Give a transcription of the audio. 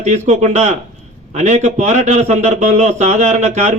తీసుకోకుండా అనేక పోరాటాల సందర్భంలో సాధారణ కార్మిక.